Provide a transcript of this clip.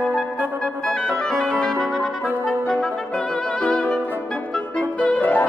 (no speech)